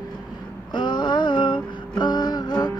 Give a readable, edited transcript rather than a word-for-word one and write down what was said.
Oh, oh.